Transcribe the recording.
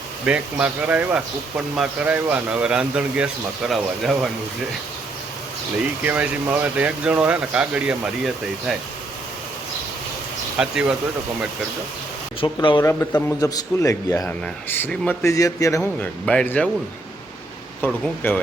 બેંકમાં કરાવ્યા, કૂપનમાં કરાવ્યા ને હવે રાંધણ ગેસમાં કરાવવા જવાનું છે. એટલે એ કેવાયસીમાં હવે તો એક જણો છે ને કાગળિયામાં રિયતય થાય. સાચી વાત હોય તો કમેન્ટ કરજો. છોકરાઓ રાબેતા મુજબ સ્કૂલે ગયા ને શ્રીમતીજી અત્યારે શું કે બહાર જવું ને થોડુંક શું કહેવાય.